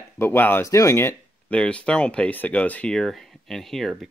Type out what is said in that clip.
But while I was doing it, there's thermal paste that goes here and here.